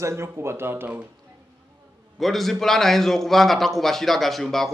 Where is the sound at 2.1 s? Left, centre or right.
Centre.